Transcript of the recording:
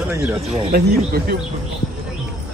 La ñuy def si moom. Dañuy ko yóbbu.